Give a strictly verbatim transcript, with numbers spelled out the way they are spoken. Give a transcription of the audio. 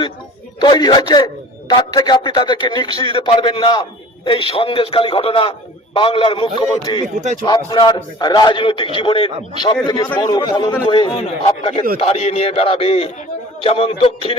তৈরি হয়েছে, তার থেকে আপনি তাদেরকে নিকষে দিতে পারবেন না। এই সন্দেশখালী ঘটনা বাংলার মুখ্যমন্ত্রী আপনার রাজনৈতিক জীবনের সব থেকে বড় কলঙ্ক হয়ে আপনাকে তাড়িয়ে নিয়ে বেড়াবে। যেমন দক্ষিণ।